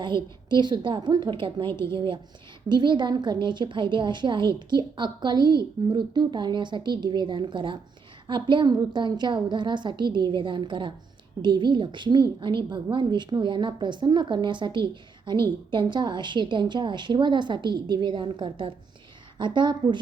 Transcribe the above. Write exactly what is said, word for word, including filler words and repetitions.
आहेत ते सुद्धा आपण थोडक्यात माहिती घेऊया. दिवेदान करण्याचे फायदे असे आहेत की अकाली मृत्यू टाळण्यासाठी दिवेदान करा. आपल्या मृतांच्या उद्धारासाठी दिवेदान करा. देवी लक्ष्मी आणि भगवान विष्णू यांना प्रसन्न करण्यासाठी आणि त्यांचा आशी त्यांच्या आशीर्वादासाठी दिवेदान करतात. आता पुढची.